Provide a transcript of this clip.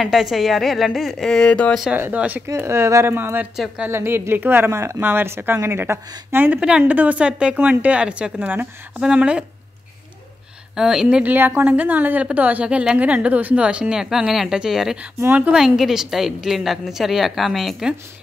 കേട്ടോ ചെയ്യാറ്. അല്ലാണ്ട് ദോശക്ക് വേറെ മാവ് അരച്ച് വെക്കുക, അല്ലാണ്ട് ഇഡ്ഡലിക്ക് വേറെ മാവ് അരച്ച് വെക്കുക, അങ്ങനെയില്ല കേട്ടോ. ഞാനിതിപ്പോൾ 2 ദിവസത്തേക്ക് വേണ്ടിയിട്ട് അരച്ച് വെക്കുന്നതാണ്. അപ്പോൾ നമ്മൾ ഇന്ന് ഇഡ്ഡലി ആക്കുവാണെങ്കിൽ നാളെ ചിലപ്പോൾ ദോശയാക്കും, അല്ലെങ്കിൽ 2 ദിവസം ദോശ തന്നെയാക്കും. അങ്ങനെയാണ് കേട്ടോ ചെയ്യാറ്. മോൾക്ക് ഭയങ്കര ഇഷ്ടമാണ് ഇഡ്ഡലി ഉണ്ടാക്കുന്നത്, ചെറിയ ആക്ക അമ്മയൊക്കെ.